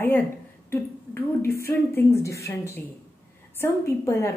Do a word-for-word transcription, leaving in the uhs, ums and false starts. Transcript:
To do different things differently. Some people are.